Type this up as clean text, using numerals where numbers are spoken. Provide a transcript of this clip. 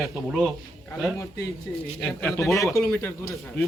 এত বড়, হ্যাঁ? কালীমূর্তি এত বড়? 1 কিলোমিটার দূরে স্যার। তুই।